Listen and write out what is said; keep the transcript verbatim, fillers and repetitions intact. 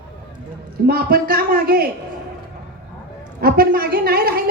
मग आपण का मागे? आपण मागे नाही राहिलं.